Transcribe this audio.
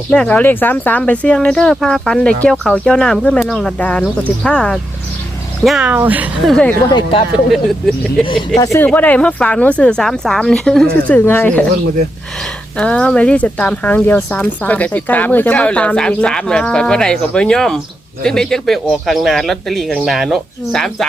แม่ก็เอาเลข33ไปเสี่ยงในเด้อพาฟันได้เกี่ยวเขาเกี่ยวน้ำขึ้นแม่น้องระดาหนูก็สิพายาว เลขบ่ได้กลับถ้าซื้อบ่ได้มาฝากหนูซื้อ33นี่ ซื้อง่าย เพิ่นมาเด้อ อ้าวแมรี่จะตามหางเดียว33ไปใกล้มือจะมาตามอีก 33 นะคะ เนี่ยข่อยบ่ได้ข่อยบ่ยอมจึงได้จังไปออกข้างหน้าลอตเตอรี่ข้างหน้าเนาะ33